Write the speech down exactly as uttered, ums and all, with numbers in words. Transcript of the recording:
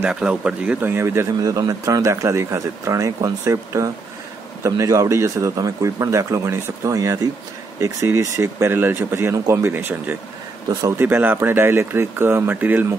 દાખલા ઉપર જઈએ તો અહીંયા વિદ્યાર્થી મિત્રો તમને ત્રણ દાખલા દેખાશે. ત્રણેય કોન્સેપ્ટ તમને જો આવડી જશે તો તમે કોઈ પણ દાખલો ગણી શકશો. અહીંયાથી એક સિરીઝ છે, એક પેરેલલ છે, પછી એનું કોમ્બિનેશન છે. તો સૌથી પહેલાં આપણે ડાયઇલેક્ટ્રિક મટીરિયલ.